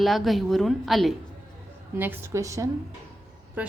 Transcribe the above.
गहिवरून आले. Next question.